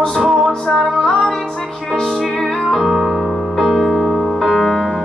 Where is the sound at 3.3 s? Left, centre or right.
Centre.